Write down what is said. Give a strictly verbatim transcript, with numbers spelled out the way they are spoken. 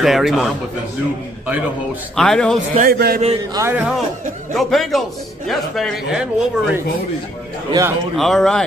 Saturday morning. With his new Idaho State. Idaho State, baby. Idaho. Go Bengals. Yes, baby. And Wolverines. Go Cody. Go Yeah. Cody. All right.